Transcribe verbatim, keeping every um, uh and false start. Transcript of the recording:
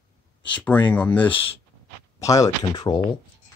spring on this pilot control.